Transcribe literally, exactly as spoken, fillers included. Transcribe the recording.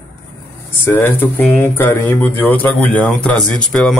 certo? Com o carimbo de outro agulhão trazidos pela